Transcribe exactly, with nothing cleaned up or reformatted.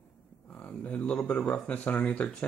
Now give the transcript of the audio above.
Um, a little bit of roughness underneath her chin.